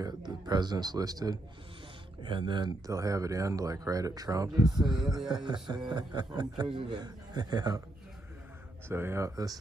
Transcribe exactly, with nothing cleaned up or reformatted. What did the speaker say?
The president's listed, and then they'll have it end like right at Trump. This uh, area is uh, from president. Yeah. So yeah, this.